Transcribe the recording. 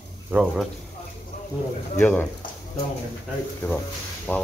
Zdravo, brate. Jedan. Kebab. Hvala.